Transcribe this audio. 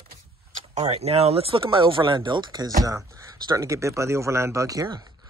All right, now let's look at my overland build, because I'm starting to get bit by the overland bug here.